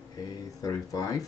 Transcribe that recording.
A35.